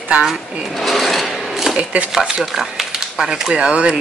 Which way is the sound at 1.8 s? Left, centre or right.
Right.